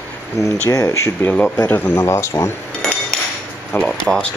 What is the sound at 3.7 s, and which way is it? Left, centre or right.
Speech, left.